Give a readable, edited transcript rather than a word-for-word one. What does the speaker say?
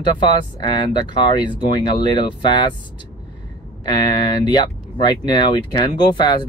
Of us, and the car is going a little fast. And yep, right now it can go fast.